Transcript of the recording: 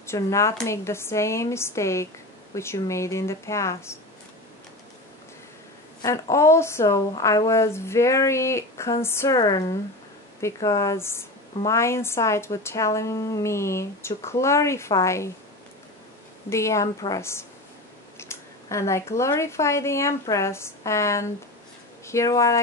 To not make the same mistake which you made in the past. And also, I was very concerned because my insights were telling me to clarify the Empress. And I clarify the Empress, and here what I